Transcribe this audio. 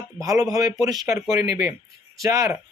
ভালোভাবে পরিষ্কার করে নেবে। 4।